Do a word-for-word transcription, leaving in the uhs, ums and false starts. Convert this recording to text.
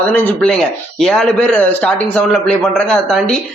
பதினஞ்சு பிள்ளைங்க, ஏழு பேர் ஸ்டார்டிங் செவன்ல ப்ளே பண்றாங்க. அதை தாண்டி.